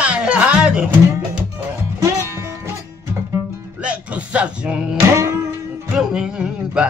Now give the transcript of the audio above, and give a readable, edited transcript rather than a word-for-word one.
レクサス。